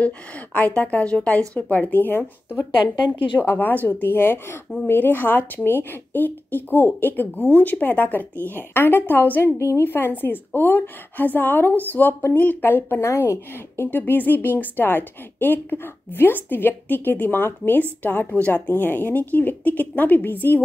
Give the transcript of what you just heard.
आयताकार जो टाइल्स पर पड़ती हैं, तो वो टन टन की जो आवाज़ होती है वो मेरे हार्ट में एक इको, एक गूंज पैदा करती है। And a thousand dreamy fancies, और हज़ारों स्वप्निल कल्पनाएं into busy being start, एक व्यस्त व्यक्ति के दिमाग में स्टार्ट हो जाती हैं। यानी कि व्यक्ति कितना भी बिजी हो।